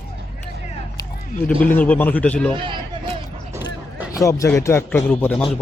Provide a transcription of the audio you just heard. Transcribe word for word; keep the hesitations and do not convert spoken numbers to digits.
এই যে বিল্ডিংয়ের উপর মানুষ উঠেছিল, সব জায়গায় ট্রাক ট্রাকের উপরে মানুষ।